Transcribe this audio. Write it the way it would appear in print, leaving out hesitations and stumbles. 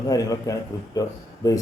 കാര്യങ്ങളൊക്കെയാണ് crypto base.